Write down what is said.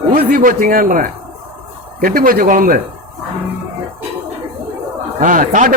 ஊசி போச்சுங்கன்றேன், கெட்டு போச்சு குழம்பு. சாப்பிட்டு.